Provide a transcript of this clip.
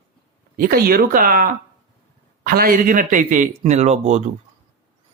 ఇక ఎరుక అలా ఎరిగినట్టయితే నిల్వబోదు.